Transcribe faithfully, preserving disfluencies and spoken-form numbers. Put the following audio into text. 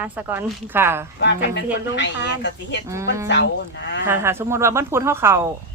ซะก่อน ค่ะ ว่ากันเป็นคนไห้ก็สิเฮ็ดทุกวันเสาร์นะ ค่ะค่ะสมมติว่าวันพุธเฮาเข้า